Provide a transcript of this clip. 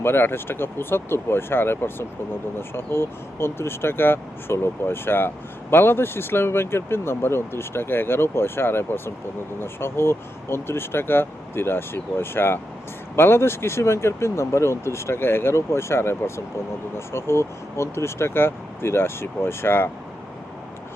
নাম্বারে 28 টাকা 75 পয়সা, 2.5% প্রণোদনা সহ 29 টাকা 16 পয়সা। বাংলাদেশ ইসলামী ব্যাংকের পিন নাম্বারে 29 টাকা 11 পয়সা, 2.5% প্রণোদনা সহ 29 টাকা 83 পয়সা। বাংলাদেশ কৃষি ব্যাংকের পিন নাম্বারে 29 টাকা 11 পয়সা, 2.5% প্রণোদনা সহ 29 টাকা 83 পয়সা।